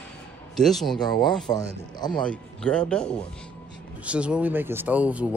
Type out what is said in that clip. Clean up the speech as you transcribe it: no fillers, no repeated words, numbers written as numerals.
This one got Wi-Fi in it. I'm like, grab that one. Since when we making stoves with